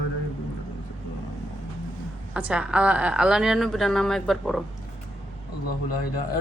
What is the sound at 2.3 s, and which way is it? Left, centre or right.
Speech, centre.